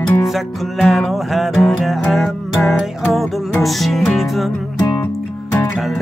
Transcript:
桜の花が舞い踊るシーズン。